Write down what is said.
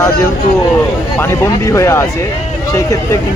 যেহেতু পানিবন্দী হয়ে আছে, সেই ক্ষেত্রে।